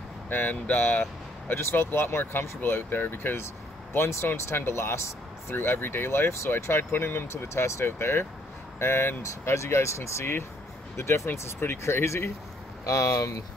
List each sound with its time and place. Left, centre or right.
0.3 s speech: left
1.5 s speech: left
12.8 s speech: left